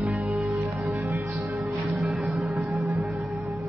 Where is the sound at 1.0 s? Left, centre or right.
Right.